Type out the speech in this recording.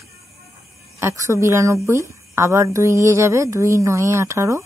192, আবার 2 দিয়ে যাবে, 2 9 18।